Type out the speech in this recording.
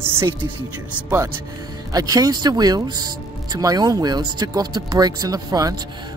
Safety features. But I changed the wheels to my own wheels, took off the brakes in the front.